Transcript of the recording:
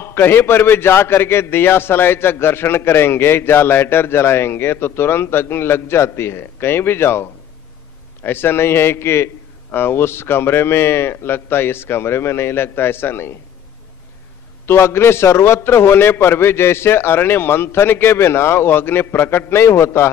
कहीं पर भी जा करके दिया सलाई घर्षण करेंगे, या लाइटर जलाएंगे तो तुरंत अग्नि लग जाती है। कहीं भी जाओ, ऐसा नहीं है कि उस कमरे में लगता है, इस कमरे में नहीं लगता, ऐसा नहीं है। तो अग्नि सर्वत्र होने पर भी जैसे अरणि मंथन के बिना वो अग्नि प्रकट नहीं होता।